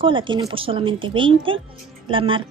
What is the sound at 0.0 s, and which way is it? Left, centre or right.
A woman's voice, centre.